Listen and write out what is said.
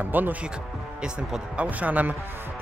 Bonusik, jestem pod Auchanem.